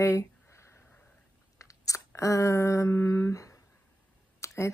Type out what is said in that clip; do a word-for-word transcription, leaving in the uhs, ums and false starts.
Um, I